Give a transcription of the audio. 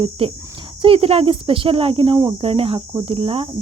So ಇದರಾಗಿ ಸ್ಪೆಷಲಾಗಿ ನಾವು ಒಗ್ಗರಣೆ ಹಾಕೋದಿಲ್ಲ.